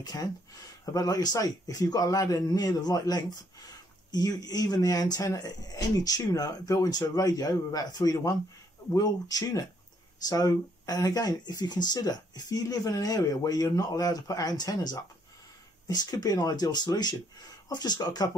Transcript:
Can. But like you say, if you've got a ladder near the right length, you even the antenna, any tuner built into a radio of about 3 to 1 will tune it. So, and again, if you consider, if you live in an area where you're not allowed to put antennas up, this could be an ideal solution. I've just got a couple.